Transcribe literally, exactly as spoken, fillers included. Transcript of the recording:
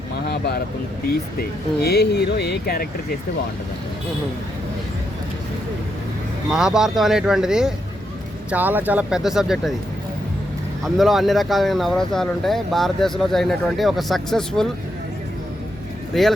మహాభారతం తీస్తే ఏ హీరో ఏ క్యారెక్టర్ చేస్తే బాగుంటుంది? మహాభారతం అనేటువంటిది చాలా చాలా పెద్ద సబ్జెక్ట్ అది. అందులో అన్ని రకాలైన నవరసాలు ఉంటాయి. భారతదేశంలో జరిగినటువంటి ఒక సక్సెస్ఫుల్ రియల్.